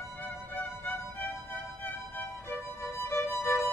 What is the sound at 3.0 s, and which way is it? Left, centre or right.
Music, left.